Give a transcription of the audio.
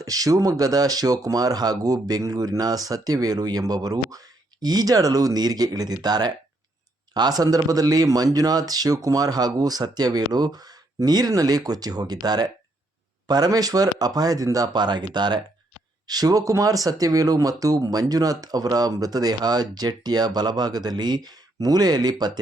ಶಿವಮೊಗ್ಗದ ಶಿವಕುಮಾರ್ ಹಾಗೂ ಬೆಂಗಳೂರಿನ ಸತ್ಯವೇಲು ಎಂಬವರು ಈಜಾಡಲು ನೀರಿಗೆ ಇಳಿದಿದ್ದಾರೆ. ಆ ಸಂದರ್ಭದಲ್ಲಿ ಮಂಜುನಾಥ್, ಶಿವಕುಮಾರ್ ಹಾಗೂ ಸತ್ಯವೇಲು ನೀರಿನಲ್ಲಿ ಕೊಚ್ಚಿ ಹೋಗಿದ್ದಾರೆ. ಪರಮೇಶ್ವರ್ ಅಪಾಯದಿಂದ ಪಾರಾಗಿದ್ದಾರೆ. ಶಿವಕುಮಾರ್, ಸತ್ಯವೇಲು ಮತ್ತು ಮಂಜುನಾಥ್ ಅವರ ಮೃತದೇಹ ಜೆಟ್ಟಿಯ ಬಲಭಾಗದಲ್ಲಿ ಮೂಲೆಯಲ್ಲಿ ಪತ್ತೆ.